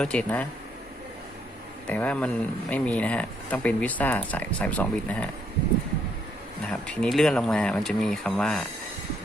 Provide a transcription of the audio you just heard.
7 นะ แต่ว่ามันไม่มีนะฮะ ต้องเป็น Vista 32 บิตนะฮะ นะครับ ทีนี้เลื่อนลงมา มันจะมีคำว่า